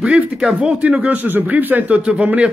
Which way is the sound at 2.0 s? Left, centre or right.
Right.